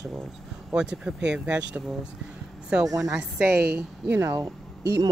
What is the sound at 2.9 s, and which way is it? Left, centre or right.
Speech, right.